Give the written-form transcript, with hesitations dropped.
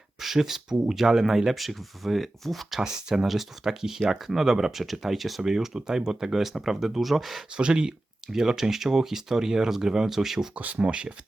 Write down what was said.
Przy współudziale najlepszych wówczas scenarzystów takich jak, no dobra, przeczytajcie sobie już tutaj, bo tego jest naprawdę dużo, stworzyli wieloczęściową historię rozgrywającą się w kosmosie. W